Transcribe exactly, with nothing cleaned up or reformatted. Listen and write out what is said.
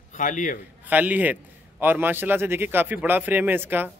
खाली है भाई। खाली है। और माशाल्लाह से देखिए काफ़ी बड़ा फ्रेम है इसका।